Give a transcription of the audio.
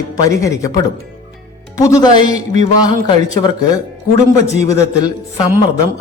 പരിഹരിക്കപ്പെടും. പുതുതായി വിവാഹം കഴിച്ചവർക്ക് കുടുംബജീവിതത്തിൽ സമ്മർദ്ദം.